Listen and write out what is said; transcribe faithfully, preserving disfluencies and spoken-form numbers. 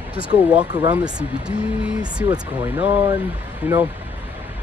Just go walk around the C B D, see what's going on, you know.